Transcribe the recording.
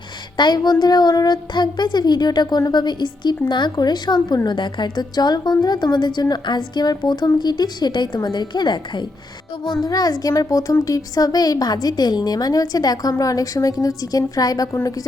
তাই বন্ধুরা অনুরোধ থাকবে যে ভিডিওটা কোনোভাবে স্কিপ না করে সম্পূর্ণ দেখার। তো চল বন্ধুরা, তোমাদের জন্য আজকে আমার প্রথম কি টিপস সেটাই তোমাদেরকে দেখাই। তো বন্ধুরা আজকে আমার প্রথম টিপস হবে এই ভাজি তেল নিয়ে। মানে হচ্ছে দেখো, আমরা অনেক সময় কিন্তু চিকেন ফ্রাই বা কোনো কিছু